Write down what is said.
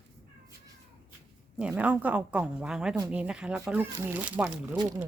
เนี่ยแม่อ้อมก็เอากล่องวางไว้ตรงนี้นะคะ แล้วก็มีลูกบอลอยู่ลูกหนึ่ง